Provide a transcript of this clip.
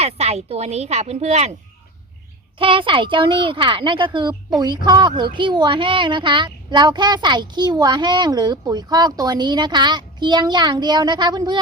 ใส่ตัวนี้ค่ะเพื่อนๆ แค่ใส่เจ้านี่ค่ะ นั่นก็คือปุ๋ยคอกหรือขี้วัวแห้งนะคะ เราแค่ใส่ขี้วัวแห้งหรือปุ๋ยคอกตัวนี้นะคะ เพียงอย่างเดียวนะคะเพื่อนๆ